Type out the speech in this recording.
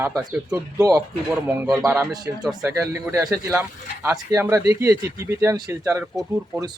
আজকে 14 অক্টোবর মঙ্গলবার আমি শিলচর সেকেন্ড লিঙ্গুটে এসেছিলাম। আজকে আমরা দেখিয়েছি TV10 শিলচরের কঠোর পরিশ্রম।